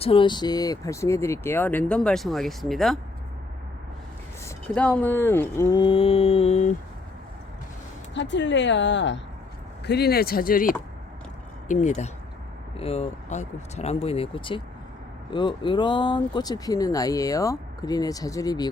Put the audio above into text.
5,000원씩 발송해 드릴게요. 랜덤 발송하겠습니다. 그 다음은 카틀레야 그린의 자주립입니다. 아이고 잘 안 보이네 꽃이. 요런 꽃이 피는 아이예요. 그린의 자주립이.